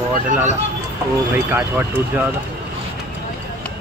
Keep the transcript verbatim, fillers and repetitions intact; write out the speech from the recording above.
लाला ओ भाई कांच वाच टूट जाता।